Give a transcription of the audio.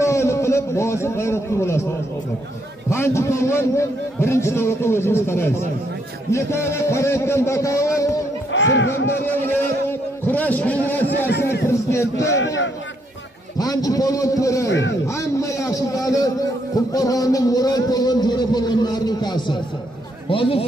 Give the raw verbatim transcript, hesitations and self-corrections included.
Qilib bosib g'ayratli bo'lasiz. Panji polvon birinchi tovoqqa o'zingiz qaraysiz. Yetarli qarayotgan bakovul Surxondaryo viloyat kurash federatsiyasining prezidenti Panji polvon To'rayev. Hamma yaxshi tani Qumqo'rg'onning O'rol polvon, Jo'ra polvonlarining ukasi. Hozir.